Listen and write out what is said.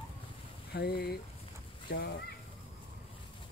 Hãy cho.